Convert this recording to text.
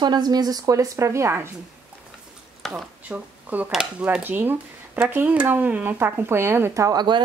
Foram as minhas escolhas pra viagem. Ó, deixa eu colocar aqui do ladinho. Pra quem não tá acompanhando e tal, agora